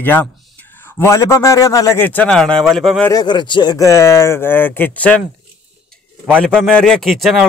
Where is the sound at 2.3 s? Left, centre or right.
Centre.